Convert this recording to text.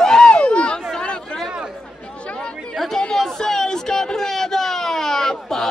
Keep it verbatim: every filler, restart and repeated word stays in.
É com vocês, Quebrada!